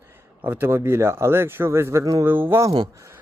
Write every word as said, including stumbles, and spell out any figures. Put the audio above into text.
Автомобіля. Але якщо ви звернули увагу,